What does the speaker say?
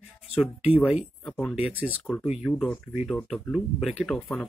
So dy upon dx is equal to u dot v dot w bracket of 1.